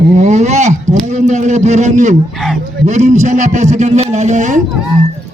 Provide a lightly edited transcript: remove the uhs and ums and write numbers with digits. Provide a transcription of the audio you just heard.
15 అడుగుల దూరాన్ని 7 నిమిషాల 10 సెకండ్లో లాగాయి.